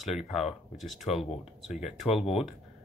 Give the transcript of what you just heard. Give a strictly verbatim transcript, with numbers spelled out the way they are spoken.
Auxiliary power, which is twelve volt. So you get twelve volt.